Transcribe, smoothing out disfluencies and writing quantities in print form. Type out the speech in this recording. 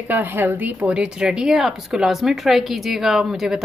का healthy porridge ready है। आप इसको लाजमी ट्राई कीजिएगा, मुझे बता।